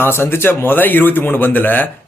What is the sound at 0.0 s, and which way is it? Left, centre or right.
Speech, left.